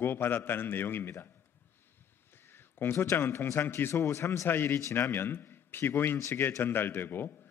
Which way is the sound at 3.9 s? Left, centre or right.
Left.